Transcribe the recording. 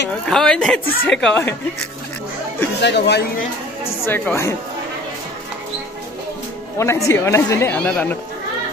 かわいいね、ちっちゃいかわいい。ちっちゃいかわいいね。ちっちゃいかわいい。同じ同じね、あなたの。